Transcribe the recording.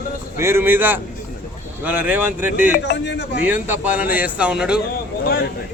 పేరు మీద ఇవాళ రేవంత్ రెడ్డి నియంత పాలన చేస్తూ ఉన్నాడు.